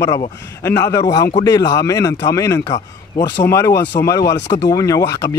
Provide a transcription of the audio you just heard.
Rabo in adeer, waxaan ku dhihi lahaa, ma inanta ama inanka, war Soomaali waan Soomaali, waa la iska duuban yahay wax qabya.